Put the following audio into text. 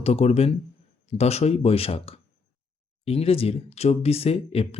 করবেন 10ই বৈশাখ, ইংরেজির 24শে এপ্রিল।